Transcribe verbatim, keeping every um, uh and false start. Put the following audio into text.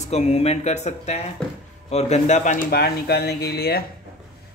इसको मूवमेंट कर सकते हैं और गंदा पानी बाहर निकालने के लिए।